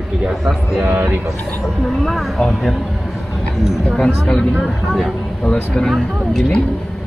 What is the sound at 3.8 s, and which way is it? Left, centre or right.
Speech, centre.